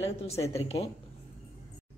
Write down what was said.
மிளகுத்தூள் சேர்த்துருக்கேன்.